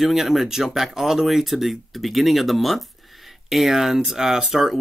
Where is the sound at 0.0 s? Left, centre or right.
Centre.